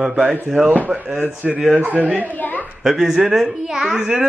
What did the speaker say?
Bij te helpen. En serieus, Debbie? Ja. Heb je zin in? Ja. Heb je zin in?